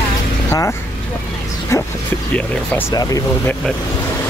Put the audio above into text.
Huh? Yeah, they were fussing at me a little bit, but.